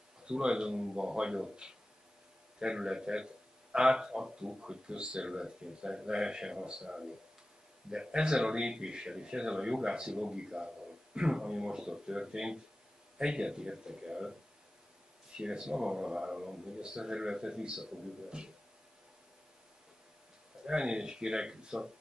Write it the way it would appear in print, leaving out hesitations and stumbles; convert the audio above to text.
A tulajdonunkban hagyott területet átadtuk, hogy közterületként lehessen használni. De ezzel a lépéssel és ezzel a jogászi logikával, ami most ott történt, egyet értek el, és én ezt magamra vállalom, hogy ezt a területet vissza fogjuk venni. Hát elnézést kérek.